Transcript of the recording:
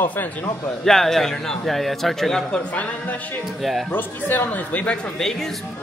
Offense, you know, but trailer now. Yeah, it's our trailer. We gotta put a fine line on that shit. Yeah. Broski said on his way back from Vegas.